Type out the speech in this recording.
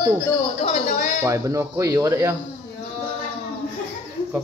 Tuh, tuh, benar. Pai benokh ko iyo dak ya.